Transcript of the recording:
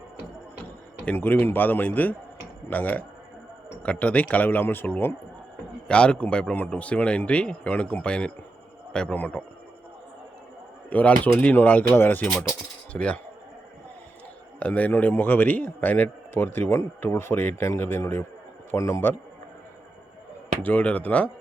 என் குருவின் பாதம் அணிந்து நாங்கள் கற்றதை களவில்லாமல் சொல்வோம். யாருக்கும் பயப்பட மாட்டோம். சிவனையின்றி எவனுக்கும் பயப்பட மாட்டோம். ஒரு ஆள் சொல்லி இன்னொரு ஆளுக்கெல்லாம் வேலை செய்ய மாட்டோம். சரியா? அந்த என்னுடைய முகவரி 9843144489ங்கிறது என்னுடைய ஃபோன் நம்பர். ஜோதிடரத்னா.